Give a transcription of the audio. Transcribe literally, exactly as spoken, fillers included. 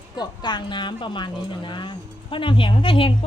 เกาะกลางน้ำประมาณนี้นะนะเพราะน้ำแห้งมันก็แห้ง